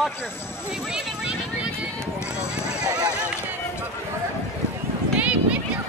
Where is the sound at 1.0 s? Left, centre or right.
Centre.